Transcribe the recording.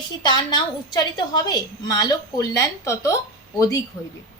বেশি তার নাম উচ্চারিত হবে, মানব কল্যাণ তত অধিক হইবে।